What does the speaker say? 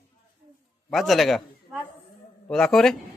बाद झाल्या का? हो, दाखव रे.